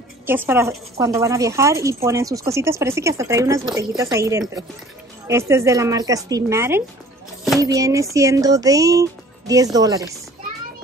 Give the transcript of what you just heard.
Que es para cuando van a viajar y ponen sus cositas. Parece que hasta trae unas botellitas ahí dentro. Este es de la marca Steve Madden y viene siendo de 10 dólares.